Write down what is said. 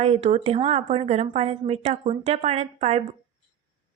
येतो तेव्हा आपण गरम पाण्यात मीठ टाकून त्या पाण्यात पाय.